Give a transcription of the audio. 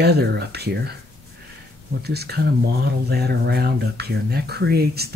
Together up here. We'll just kind of model that around up here, and that creates